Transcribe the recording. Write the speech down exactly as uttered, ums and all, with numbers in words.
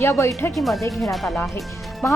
या बैठकीमध्ये घेण्यात आला आहे.